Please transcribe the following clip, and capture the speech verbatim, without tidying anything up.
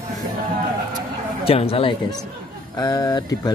Jangan salah ya guys, uh, di